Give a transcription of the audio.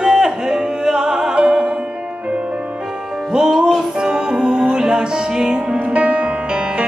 Haua og sola skinn.